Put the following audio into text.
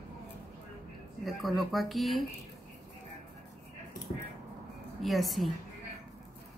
Le coloco aquí y así.